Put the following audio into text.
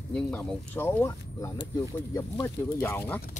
Nhưng mà một số á, là nó chưa có dũm á, chưa có giòn á.